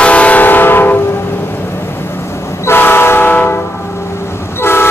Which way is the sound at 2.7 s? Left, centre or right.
Left.